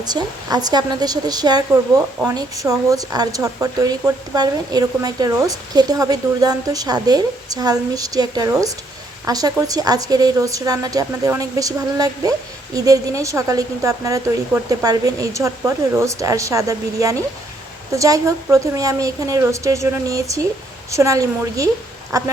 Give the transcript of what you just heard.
আজকে আপনাদের সাথে শেয়ার করব অনেক সহজ আর ঝটপট তৈরি করতে পারবেন এরকম একটা রোস্ট। খেতে হবে দুর্দান্ত স্বাদের ঝাল মিষ্টি একটা রোস্ট। আশা করছি আজকের এই রোস্ট রান্নাটি আপনাদের অনেক বেশি ভালো লাগবে। ঈদের দিনেই সকালে কিন্তু আপনারা তৈরি করতে পারবেন এই ঝটপট রোস্ট আর সাদা বিরিয়ানি। তো যাই হোক, প্রথমে আমি এখানে রোস্টের জন্য নিয়েছি সোনালি মুরগি। আপনারা